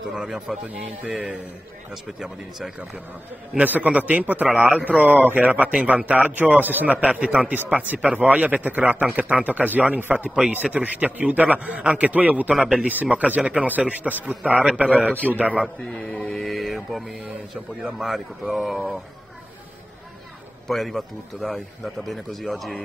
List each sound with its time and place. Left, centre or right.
0.1 s speech: centre
3.6 s a man's voice: right
7.1 s a man's voice: right
12.5 s speech: centre
12.8 s a man's voice: right
15.9 s mantra: centre
16.4 s mantra: centre
17.9 s speech: centre
20.6 s speech: centre